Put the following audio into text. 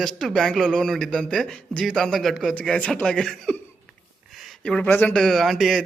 Just బ్యాంక్లో loan ఉండిద్ది అంతే, జీవితాంతం కట్టుకోవచ్చు గైస్. అట్లాగే ఇప్పుడు ప్రజెంట్ ఆంటీ.